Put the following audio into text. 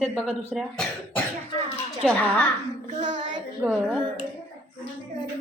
बघा दुसऱ्या. चहा, घर.